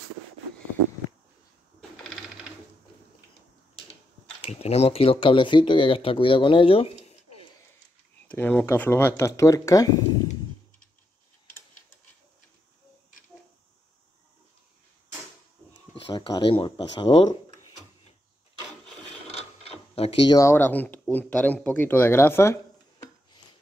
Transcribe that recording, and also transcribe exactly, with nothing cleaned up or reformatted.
Y tenemos aquí los cablecitos que hay que estar cuidado con ellos. Tenemos que aflojar estas tuercas. Y sacaremos el pasador. Aquí yo ahora untaré un poquito de grasa.